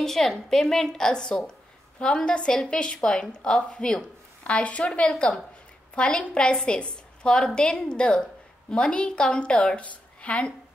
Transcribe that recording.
Pension payment also. From the selfish point of view, I should welcome falling prices, for then the money counters hand.